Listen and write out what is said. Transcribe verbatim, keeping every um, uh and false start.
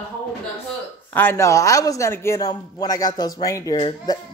The hooks. I know. I was gonna get them when I got those reindeer.